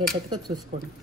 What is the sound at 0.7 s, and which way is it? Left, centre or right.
Speech, right.